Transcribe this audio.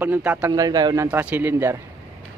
Pag nagtatanggal kayo ng thrust cylinder,